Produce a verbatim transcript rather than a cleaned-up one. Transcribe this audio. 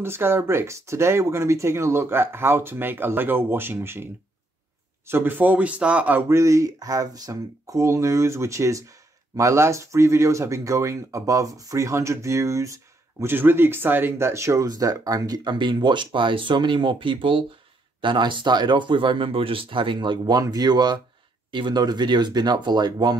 To Skylar Bricks. Today we're going to be taking a look at how to make a Lego washing machine. So before we start, I really have some cool news, which is my last three videos have been going above three hundred views, which is really exciting. That shows that I'm, I'm being watched by so many more people than I started off with. I remember just having like one viewer, even though the video's been up for like one